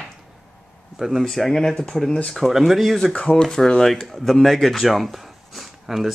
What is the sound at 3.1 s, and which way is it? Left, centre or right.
Speech, centre.